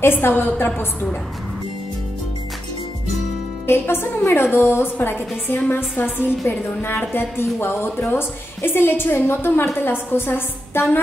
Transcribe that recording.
Esta otra postura. El paso número 2 para que te sea más fácil perdonarte a ti o a otros es el hecho de no tomarte las cosas tan a